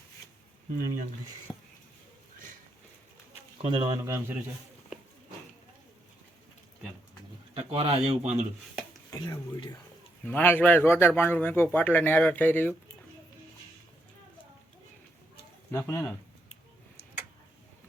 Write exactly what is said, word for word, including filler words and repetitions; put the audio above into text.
હમ, ખોદડવાનું કામ શરૂ છે. ટકોરા જેવું પાંદડું. મહેશભાઈ જોરદાર પાંદડું મૂક્યું, પાટલે નેરો થઈ રહ્યું. નાખું ને.